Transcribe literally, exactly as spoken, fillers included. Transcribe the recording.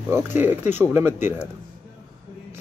قلت لي قلت لي شوف، بلا ما دير هذا.